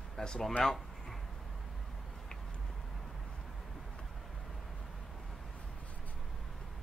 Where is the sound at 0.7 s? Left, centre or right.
Centre.